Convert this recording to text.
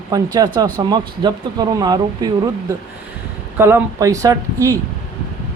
पंचाच्या समक्ष जप्त करून आरोपी विरुद्ध कलम 65 ई.